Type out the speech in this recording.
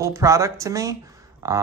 Product to me.